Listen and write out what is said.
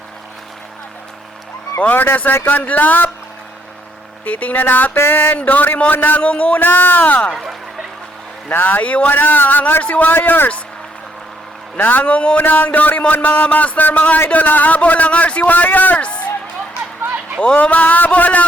For the second lap, titingnan natin, Doraemon nangunguna. Naiwan na ang RC Warriors. Nangunguna ang Doraemon, mga master, mga idol. Hahabol ang RC Warriors. Umahabol ang